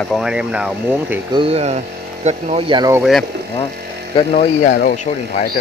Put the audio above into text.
Còn anh em nào muốn thì cứ kết nối Zalo với em. Đó. Kết nối Zalo số điện thoại.